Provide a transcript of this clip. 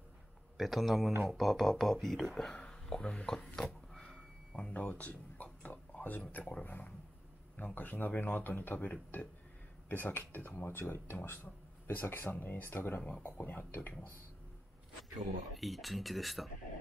ベトナムのバーバーバービール。これも買った。アンラオチーも買った。初めてこれも飲む。なんか火鍋の後に食べるって、ベサキって友達が言ってました。ベサキさんのインスタグラムはここに貼っておきます。今日はいい一日でした。